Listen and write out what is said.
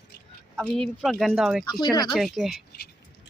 अभी ये भी पूरा गंदा हो गया कीचड़ में खेल के।